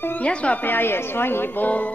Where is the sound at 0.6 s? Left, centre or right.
Left.